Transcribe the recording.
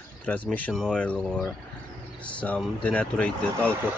Transmission oil or some denaturated alcohol.